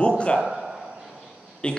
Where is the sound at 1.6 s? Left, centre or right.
Left.